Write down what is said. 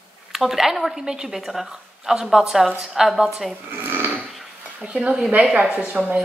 Op het einde wordt hij een beetje bitterig. Als een badzout, badzeep. Had je nog je bekeroutfit van mee?